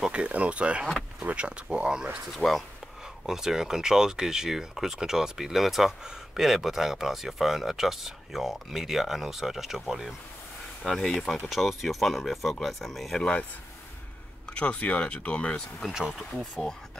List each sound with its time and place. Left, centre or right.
0.0 s speech: centre
2.3 s speech: centre
13.2 s speech: centre
14.5 s speech: centre
15.9 s speech: centre
16.5 s speech: centre